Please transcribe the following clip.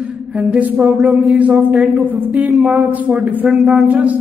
And this problem is of 10 to 15 marks for different branches.